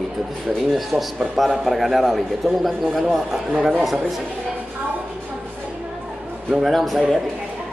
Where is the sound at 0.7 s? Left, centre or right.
Centre.